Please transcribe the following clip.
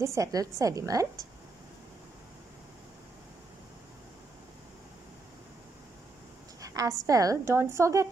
The settled sediment. As well, don't forget